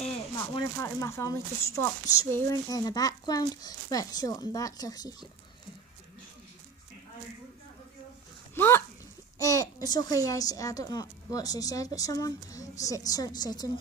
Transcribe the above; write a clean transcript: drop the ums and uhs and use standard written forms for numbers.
My one part of my family to stop swearing in the background. Right, so I'm back to what? It's okay guys, I don't know what she said, but someone sitting.